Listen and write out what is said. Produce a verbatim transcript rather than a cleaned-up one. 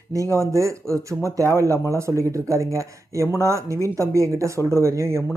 நீங்கள் வந்து சும்மா தேவையில்லாமலாம் சொல்லிக்கிட்டு இருக்காதீங்க. யமுனா நிவின் தம்பி என்கிட்ட சொல்கிற வரையும் யமுனா.